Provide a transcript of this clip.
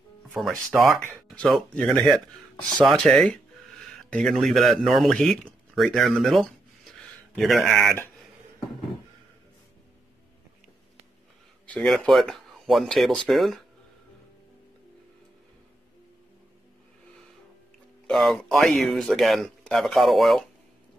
For my stock. So you're going to hit saute, and you're going to leave it at normal heat right there in the middle. You're going to add. So you're going to put 1 tablespoon of, I use, again, avocado oil.